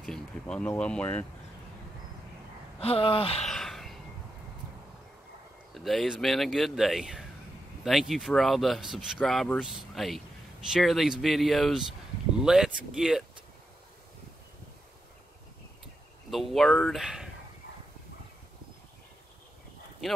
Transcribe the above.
Kidding, people. I know what I'm wearing. Today's been a good day. Thank you for all the subscribers. Hey, share these videos. Let's get the word. You know